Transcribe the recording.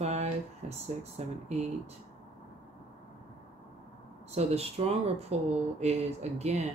5, 6, 7, 8. So the stronger pull is, again,